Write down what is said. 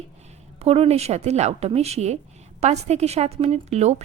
ফোড়নের সাথে লাউটা মিশিয়ে 5 থেকে 7 মিনিট লো।